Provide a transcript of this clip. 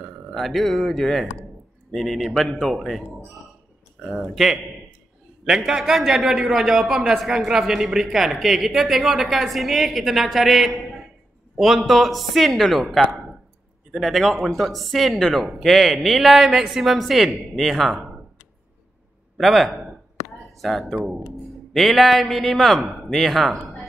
Ada je eh. Ni bentuk ni. Okey. Lengkapkan jadual di ruang jawapan berdasarkan graf yang diberikan. Okey, kita tengok dekat sini, kita nak cari untuk sin dulu, Kak. Kita nak tengok untuk sin dulu. Okey, nilai maksimum sin. Ni ha. Berapa? 1. Nilai minimum. Ni ha.